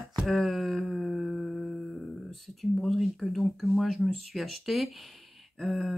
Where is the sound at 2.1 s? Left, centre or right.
Centre.